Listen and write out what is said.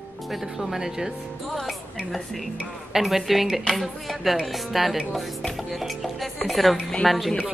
We're the floor managers. And we're sitting. And we're doing the stand-ins instead of managing the floor.